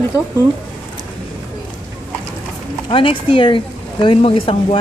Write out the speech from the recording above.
Dito? Hmm? Oh, next year, gawin mong isang buwan.